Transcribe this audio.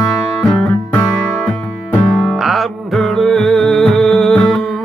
I'm turning.